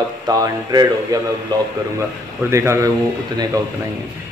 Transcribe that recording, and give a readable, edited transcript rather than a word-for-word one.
अब 100 हो गया, मैं व्लॉग करूँगा, और देखा कि वो उतने का उतना ही है।